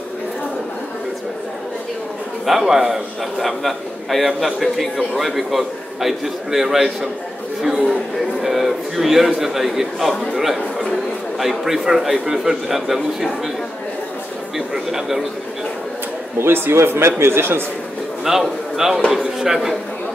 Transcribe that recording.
Now I am not the king of Rai because I just play Rai some few years and I get off of the Rai. But I prefer the Andalusian music. I prefer the Andalusian music. Maurice, you have met musicians. Now is a Shabi.